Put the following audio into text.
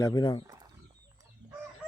แล้วพี่น้อง